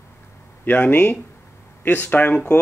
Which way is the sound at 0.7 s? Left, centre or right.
Left.